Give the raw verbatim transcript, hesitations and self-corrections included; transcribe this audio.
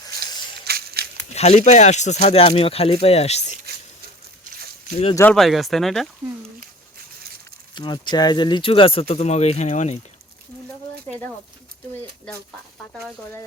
খালি পায়ে আসছো ছাদে, আমিও খালি পায়ে আসছি। এই যে জলপাই গাছ, তাই না এটা? আচ্ছা, এই যে লিচু গাছ তো তোমাকে এখানে অনেক। মূলা ফুল আছে, দেখো তুমি দেখো, পাতা আবার গলায়।